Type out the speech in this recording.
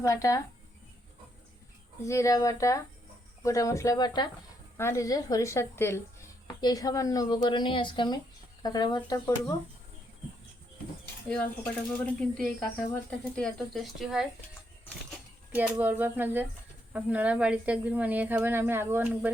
বাটা, জিরা বাটা, গোটা মশলা বাটা আর এই যে সরিষার তেল। এই সামান্য উপকরণেই আজকে আমি কাঁকড়া ভর্তা করব। এই অল্প কটা উপকরণ কিন্তু এই কাঁকড়া ভর্তা খেতে এত টেস্টি হয়, কি আর বলবো আপনাদের। আপনারা বাড়িতে একদিন বানিয়ে খাবেন। আমি আগেও অনেকবার।